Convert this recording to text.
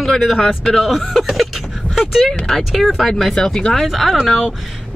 I'm going to the hospital. Like, I terrified myself, you guys. I don't know.